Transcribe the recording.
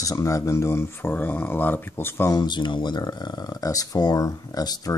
Something I've been doing for a lot of people's phones, you know, whether S4, S3.